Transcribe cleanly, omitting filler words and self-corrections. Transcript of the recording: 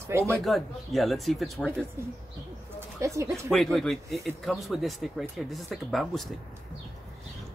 Oh my god. Yeah, let's see if it's worth it. Let's see if it's Wait, wait, wait. It comes with this stick right here. This is like a bamboo stick.